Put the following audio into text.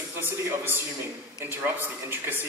Simplicity of assuming interrupts the intricacy.